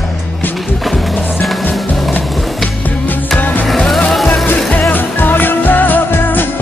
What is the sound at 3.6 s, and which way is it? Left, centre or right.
Music, centre.